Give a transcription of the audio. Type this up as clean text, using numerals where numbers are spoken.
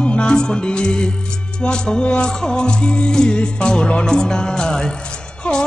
นางคนดี ว่าตัวของพี่เฝ้ารอน้องได้ ขอ